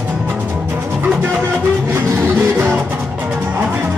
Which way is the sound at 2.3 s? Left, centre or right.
Right.